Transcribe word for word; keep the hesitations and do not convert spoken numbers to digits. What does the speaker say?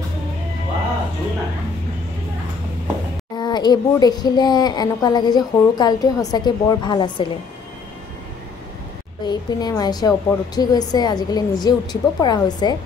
এইবোৰ দেখিলে এনেকুৱা লাগে যে সৰু কালটোৱে সঁচাকৈ বৰ ভাল আছিলে। এইপিনে মাইশা ওপৰত উঠি গৈছে, আজিকালি নিজে উঠিব পৰা হৈছে।